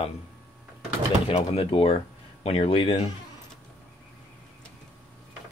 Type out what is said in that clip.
Then you can open the door when you're leaving.